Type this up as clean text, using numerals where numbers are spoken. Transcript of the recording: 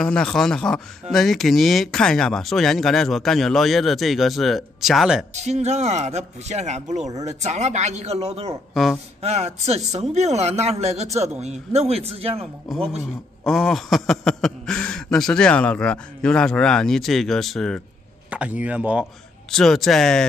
那好，那好，那你给你看一下吧。首先，你刚才说感觉老爷子这个是假的。平常啊，他不显山不露水的，正儿八经个老头儿。啊，这生病了拿出来个这东西，能会值钱了吗？我不信。哦，那是这样，老哥，有啥说啥？你这个是大金元宝，这在。